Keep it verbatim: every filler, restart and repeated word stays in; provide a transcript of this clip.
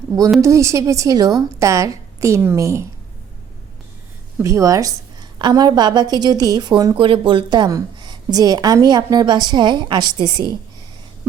বন্ধু হিসেবে ছিল তার তিন মেয়ে। ভিউয়ার্স, আমার বাবাকে যদি ফোন করে বলতাম যে আমি আপনার বাসায় আসতেছি।